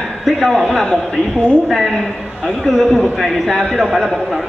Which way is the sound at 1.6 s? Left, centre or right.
Centre.